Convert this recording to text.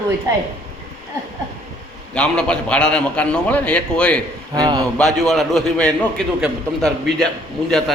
હોય થાય. ગામડા પાસે ભાડાના મકાન ન મળે ને, એક હોય. બાજુવાળા ડોશીભાઈ ન કીધું કે તમ તાર બીજા મુંજાતા.